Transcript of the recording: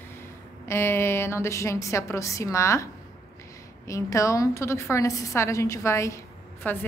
Não deixa a gente se aproximar. Então, tudo que for necessário a gente vai fazer.